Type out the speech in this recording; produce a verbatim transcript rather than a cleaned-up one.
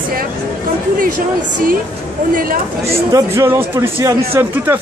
Comme tous les gens ici, on est là pour Stop violence policière, nous sommes tout à